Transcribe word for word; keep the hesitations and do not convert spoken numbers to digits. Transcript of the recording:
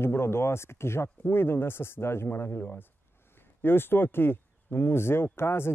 De Brodowski, que já cuidam dessa cidade maravilhosa. Eu estou aqui no Museu Casa